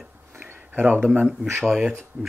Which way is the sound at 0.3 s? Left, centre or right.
Right.